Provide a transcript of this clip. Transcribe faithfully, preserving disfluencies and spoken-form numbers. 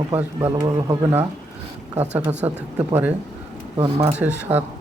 পাশ ভালোভাবে হবে না, কাঁচা কাঁচা থাকতে পারে, তখন মাছের স্বাদ।